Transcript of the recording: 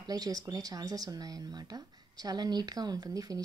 Apply చేసుకునే chances ఉన్నాయన్నమాట. చాలా నీట్గా ఉంటుంది ఫినిషింగ్.